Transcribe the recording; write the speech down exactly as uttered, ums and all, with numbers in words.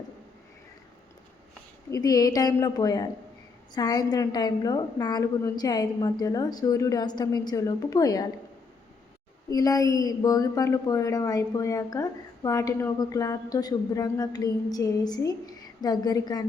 ఇది ఏ టైంలో పోయాలి? సాయంత్రం టైంలో నాలుగు నుంచి ఐదు మధ్యలో సూర్యుడు అస్తమించేలోపు పోయాలి. ఇలా ఈ భోగి పండ్లు పోయడం అయిపోయాక వాటిని ఒక క్లాత్తో శుభ్రంగా క్లీన్ చేసి దగ్గరికి.